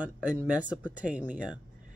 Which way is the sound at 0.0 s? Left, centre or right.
Centre.